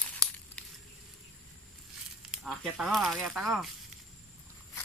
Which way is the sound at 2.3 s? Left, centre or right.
Centre.